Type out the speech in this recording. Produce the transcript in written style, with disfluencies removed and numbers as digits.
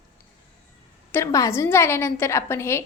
तर भाजून झाल्यानंतर आपण हे